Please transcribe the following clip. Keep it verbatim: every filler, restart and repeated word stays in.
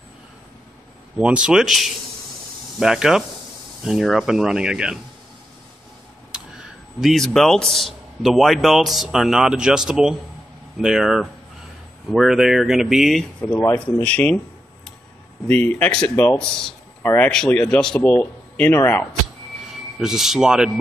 One switch, back up, and you're up and running again. These belts, the wide belts, are not adjustable. They are where they are gonna be for the life of the machine. The exit belts are actually adjustable in or out. There's a slotted